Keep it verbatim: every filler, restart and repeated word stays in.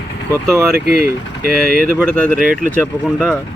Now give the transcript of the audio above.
కొత్త వారికి ఏ- ఏది పడితే అది రేట్లు చెప్పకుండా.